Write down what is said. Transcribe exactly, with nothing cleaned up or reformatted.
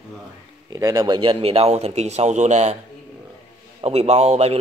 Thì đây là bệnh nhân bị đau thần kinh sau zona. Ông bị bao bao nhiêu?